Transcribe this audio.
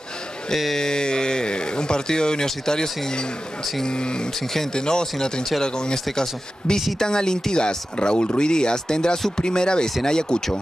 Un partido universitario sin gente, ¿no? Sin la trinchera, en este caso. Visitan al Intigas. Raúl Ruidíaz tendrá su primera vez en Ayacucho.